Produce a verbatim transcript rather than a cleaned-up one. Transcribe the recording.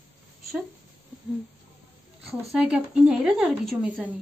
Шуд? Хулосаи гап, инаира дар гиҷо мезанӣ?